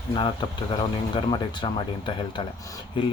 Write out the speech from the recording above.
ನಾನು ತಪ್ತಿದ್ದಾರೆ, ಅವ್ನು ಹೆಂಗಾರು ಮಾಡಿ ಎಚ್ಚರ ಮಾಡಿ ಅಂತ ಹೇಳ್ತಾಳೆ. ಇಲ್ಲಿ.